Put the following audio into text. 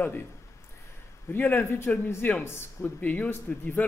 Real and virtual museums could be used to develop